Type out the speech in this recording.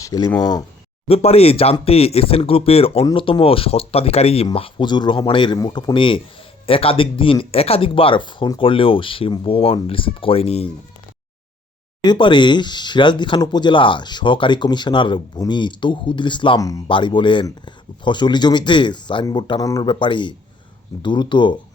সেলিমও। ব্যাপারে জানতে এসএন গ্রুপের অন্যতম স্বত্বাধিকারী মাহফুজুর রহমানের মুঠোফোনে একাধিক দিন একাধিকবার ফোন করলেও সে ফোন রিসিভ করেনি। এ ব্যাপারে সিরাজদিখান উপজেলা সহকারী কমিশনার ভূমি তৌহিদুল ইসলাম বাড়ি বলেন, ফসলি জমিতে সাইনবোর্ড টানানোর ব্যাপারে দ্রুত।